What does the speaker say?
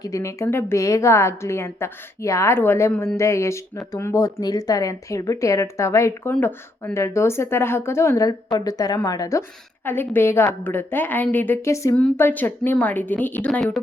ಹಾಕಿದ್ದೀನಿ, ಯಾಕಂದರೆ ಬೇಗ ಆಗಲಿ ಅಂತ. ಯಾರು ಒಲೆ ಮುಂದೆ ಎಷ್ಟು ತುಂಬ ಹೊತ್ತು ನಿಲ್ತಾರೆ ಅಂತ ಹೇಳಿಬಿಟ್ಟು ಎರಡು ತವ ಇಟ್ಕೊಂಡು ಒಂದ್ರಲ್ಲಿ ದೋಸೆ ಥರ ಹಾಕೋದು, ಒಂದ್ರಲ್ಲಿ ಪಡ್ಡು ಥರ ಮಾಡೋದು, ಅಲ್ಲಿಗೆ ಬೇಗ ಆಗಿಬಿಡುತ್ತೆ. ಆ್ಯಂಡ್ ಇದಕ್ಕೆ ಸಿಂಪಲ್ ಚಟ್ನಿ ಮಾಡಿದ್ದೀನಿ. ಇದು ನಾನು ಯೂಟ್ಯೂಬ್.